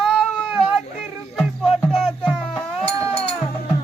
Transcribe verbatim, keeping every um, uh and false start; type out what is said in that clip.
ஒரு ஆட்டி ருப்பி போட்டாதான்.